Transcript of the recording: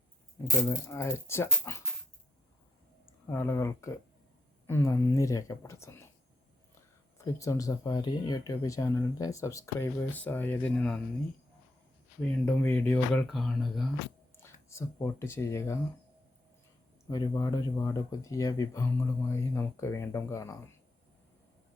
എനിക്കത് അയച്ച ആളുകൾക്ക് നന്ദി രേഖപ്പെടുത്തുന്നു. Flips on safari YouTube ചാനലിന്റെ സബ്സ്ക്രൈബേഴ്സ് ആയതിന് നന്ദി. വീണ്ടും വീഡിയോകൾ കാണുക, സപ്പോർട്ട് ചെയ്യുക. ഒരുപാട് ഒരുപാട് പുതിയ വിഭവങ്ങളുമായി നമുക്ക് വീണ്ടും കാണാം.